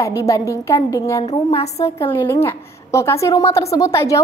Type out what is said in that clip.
Dibandingkan dengan rumah sekelilingnya. Lokasi rumah tersebut tak jauh.